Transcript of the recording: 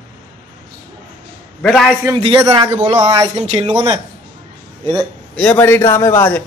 बेटा आइसक्रीम दिए इधर आके बोलो, हाँ आइसक्रीम छीन लूंगा मैं। ये बड़ी ड्रामेबाज है।